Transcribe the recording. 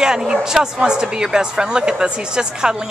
And he just wants to be your best friend. Look at this. He's just cuddling.